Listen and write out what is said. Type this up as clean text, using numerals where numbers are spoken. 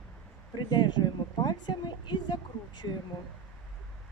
Придержуємо пальцями і закручуємо.